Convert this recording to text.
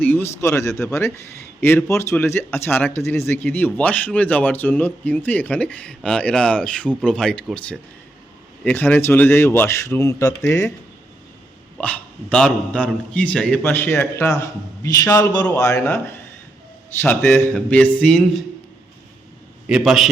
Use করা যেতে পারে। এরপর চলে যে, আচ্ছা আর একটা জিনিস দেখিয়ে দিই, ওয়াশরুমে যাওয়ার জন্য কিন্তু এখানে এরা শু প্রোভাইড করছে। এখানে চলে যাই ওয়াশরুমটাতে। বাহ, দারুণ দারুণ, কি চাই। এপাশে একটা বিশাল বড় আয়না, সাথে বেসিন, এপাশে।